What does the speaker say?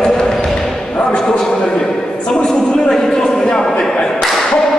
Правиш трошки енергия. Само изконтролирах и то няма пътека. Айде. Хоп!